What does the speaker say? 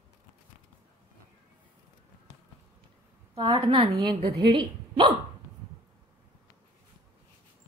काटना नहीं है गधेड़ी।